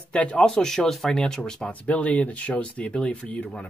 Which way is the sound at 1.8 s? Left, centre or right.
Left.